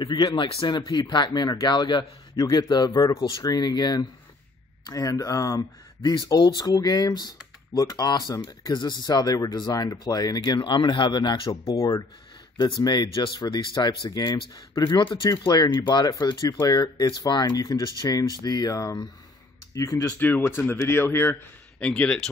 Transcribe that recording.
If you're getting like Centipede, Pac-Man, or Galaga, you'll get the vertical screen again. And these old school games look awesome because this is how they were designed to play. And again, I'm going to have an actual board that's made just for these types of games. But if you want the two-player and you bought it for the two-player, it's fine. You can just change the, you can just do what's in the video here and get it to